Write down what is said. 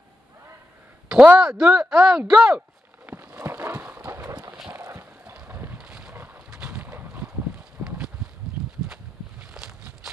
3, 2, 1, go!